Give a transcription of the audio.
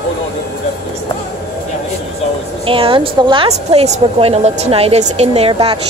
And the last place we're going to look tonight is in their back.